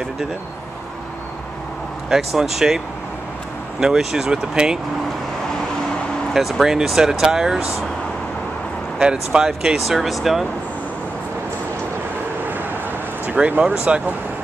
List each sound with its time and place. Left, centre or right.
2.0 s speech: centre
3.8 s speech: centre
6.6 s speech: centre
8.9 s speech: centre
13.5 s speech: right